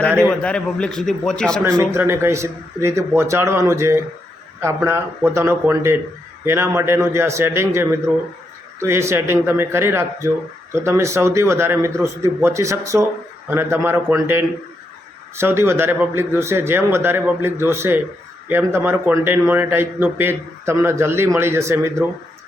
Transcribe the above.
વધારે પબ્લિક સુધી પહોંચી શકશો. આપણે મિત્રને કઈ રીતે પહોંચાડવાનું છે આપણા પોતાનો કોન્ટેન્ટ, એના માટેનું જે આ સેટિંગ છે મિત્રો, તો એ સેટિંગ તમે કરી રાખજો, તો તમે સૌથી વધારે મિત્રો સુધી પહોંચી શકશો અને તમારો કોન્ટેન્ટ સૌથી વધારે પબ્લિક જોશે. જેમ વધારે પબ્લિક જોશે એમ તમારું કોન્ટેન્ટ મોનેટાઇઝનું પેજ તમને જલ્દી મળી જશે મિત્રો.